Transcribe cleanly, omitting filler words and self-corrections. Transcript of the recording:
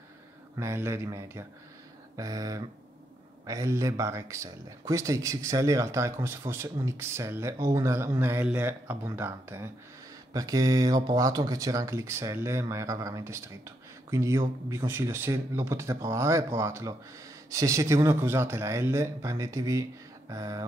Una L di media, L barra XL. Questa XXL in realtà è come se fosse un XL o una L abbondante, perché l'ho provato anche, c'era anche l'XL, ma era veramente stretto. Quindi io vi consiglio, se lo potete provare, provatelo. Se siete uno che usate la L, prendetevi.